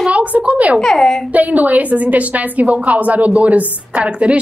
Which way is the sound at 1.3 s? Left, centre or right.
Right.